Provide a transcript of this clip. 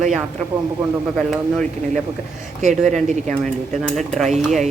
യാത്ര പോകുമ്പോൾ കൊണ്ടുപോകുമ്പോൾ വെള്ളമൊന്നും ഒഴിക്കണില്ല, അപ്പോൾ കേടുവരാണ്ടിരിക്കാൻ വേണ്ടിയിട്ട് നല്ല ഡ്രൈ ആയി.